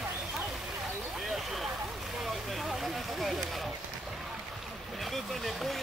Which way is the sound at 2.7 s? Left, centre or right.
Centre.